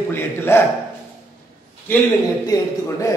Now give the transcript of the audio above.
8ல கேள்வி எண் 8 எடுத்துக்கொண்டு.